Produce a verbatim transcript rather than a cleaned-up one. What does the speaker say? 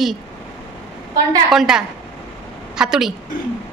କଣ୍ଟା। କଣ୍ଟା, ହାତୁଡ଼ି।